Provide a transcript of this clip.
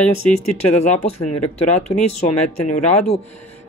Se ističe da zaposleni u rektoratu nisu ometeni u radu,